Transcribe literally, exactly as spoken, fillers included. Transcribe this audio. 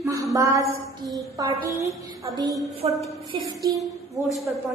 महबाज की पार्टी अभी fifty votes पर।